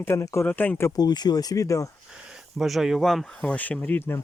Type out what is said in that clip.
Не коротеньке получилось відео. Бажаю вам, вашим рідним.